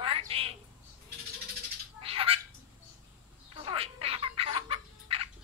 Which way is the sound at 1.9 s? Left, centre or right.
Centre.